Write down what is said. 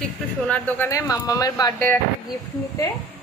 একটু সোনার দোকানে মাম্মামের বার্থডে একটা গিফট নিতে।